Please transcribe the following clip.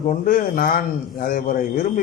கொண்டு நான் அதை அவரை விரும்பி.